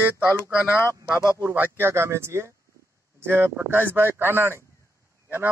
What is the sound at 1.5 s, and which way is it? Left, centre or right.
Speech, right.